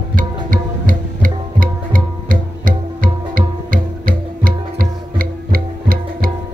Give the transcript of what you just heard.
(no speech)